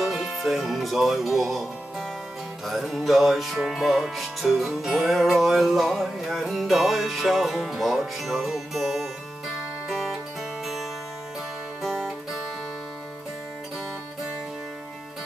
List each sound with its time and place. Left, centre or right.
0.0 s music: centre
1.5 s speech: centre
2.6 s music: centre